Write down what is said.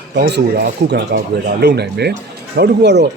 တောင်းဆိုတာခုခံကာကွယ်တာလုပ်နိုင်မယ်။နောက်တစ်ခုကတော့